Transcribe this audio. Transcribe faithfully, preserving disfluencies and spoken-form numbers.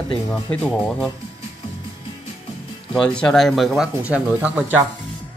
Tiền phí tu hộ thôi. Rồi thì sau đây mời các bác cùng xem nội thất bên trong.